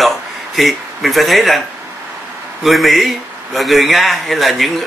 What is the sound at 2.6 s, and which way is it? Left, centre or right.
Speech, centre.